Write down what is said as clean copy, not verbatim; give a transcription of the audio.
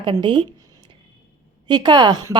అండి. ఇక.